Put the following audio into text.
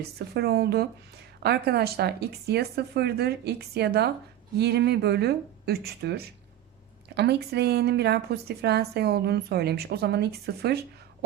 0 oldu. Arkadaşlar x ya 0'dır, x ya da 20 bölü 3'tür. Ama x ve y'nin birer pozitif reel sayı olduğunu söylemiş. O zaman x 0.